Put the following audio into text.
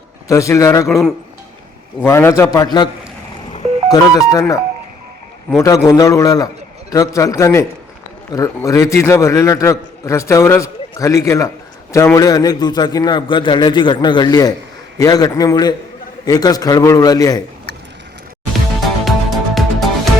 तहसीलदाराकडून वाहनाचा पाठलाग करत असताना मोठा गोंधळ उडाला. ट्रक चालकाने रेतीचा भरलेला ट्रक रस्त्यावरच खाली केला. त्यामुळे अनेक दुचाकींना अपघात झाल्याची घटना घडली आहे. या घटनेमुळे एकच खळबळ उडाली आहे.